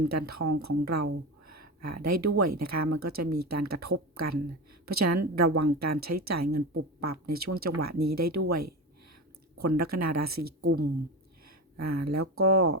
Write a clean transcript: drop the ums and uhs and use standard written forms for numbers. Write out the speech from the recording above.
การทองของเรา ได้ด้วยนะคะ มันก็จะมีการกระทบกัน เพราะฉะนั้นระวังการใช้จ่ายเงินปุบปับในช่วงจังหวะนี้ได้ด้วย คนลัคนาราศีกุม แล้วก็